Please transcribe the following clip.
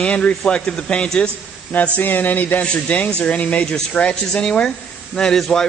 And reflective the paint is. Not seeing any dents or dings or any major scratches anywhere. And that is why